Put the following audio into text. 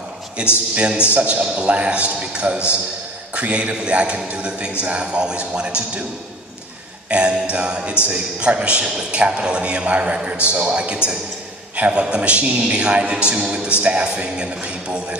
It's been such a blast because creatively I can do the things that I've always wanted to do. And it's a partnership with Capitol and EMI Records, so I get to have the machine behind it too with the staffing and the people that